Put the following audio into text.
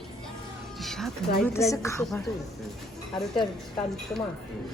ইশাদ, মনে হইতেছে খাবার। আর ওটা কানসমা।